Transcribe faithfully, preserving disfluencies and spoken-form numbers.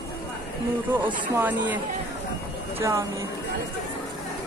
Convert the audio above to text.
Nuruosmaniye Camii.